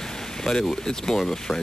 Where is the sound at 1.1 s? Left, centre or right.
Centre.